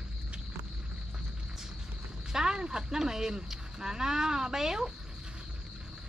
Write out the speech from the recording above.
Cá thịt nó mềm mà nó béo.